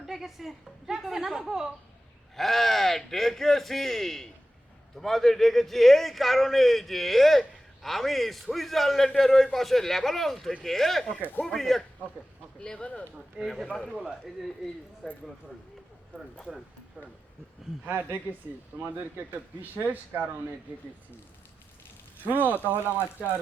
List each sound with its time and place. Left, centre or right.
0.0 s a man's voice: centre
2.3 s a man's voice: centre
12.5 s speech: centre
13.4 s a man's voice: centre
17.8 s speech: right
22.2 s speech: right